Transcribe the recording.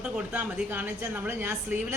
കൊടുത്താൽ മതി. കാരണം വെച്ചാൽ ഞാൻ സ്ലീവ്ലെസ്.